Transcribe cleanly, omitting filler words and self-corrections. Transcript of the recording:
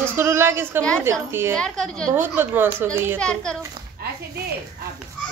उसको रुला के इसका मुंह देखती है। बहुत बदमाश हो गई है। प्यार करो। ऐसे दे।